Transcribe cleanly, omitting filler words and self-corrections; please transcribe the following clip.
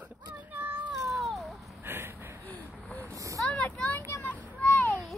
Oh no! Mama, go and get my sleigh.